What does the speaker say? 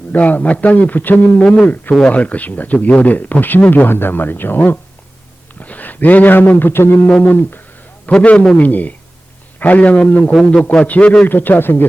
마땅히 부처님 몸을 좋아할 것입니다. 즉 열의 법신을 좋아한단 말이죠. 왜냐하면 부처님 몸은 법의 몸이니 한량없는 공덕과 지혜를 쫓아.